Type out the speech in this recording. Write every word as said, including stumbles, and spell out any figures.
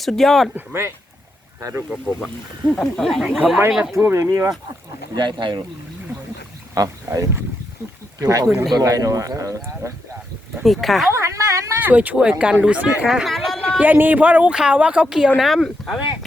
สุดยอด แม่ ถ่ายรูปกับผมอ่ะ ทำไมมันท่วมอย่างนี้วะ ยายถ่ายรูป เอาถ่าย ถ่ายต้นไรเนาะเออ นี่ค่ะ ช่วยช่วยกันดูสิคะ ยายนีพอรู้ข่าวว่าเขาเกี่ยวน้ำ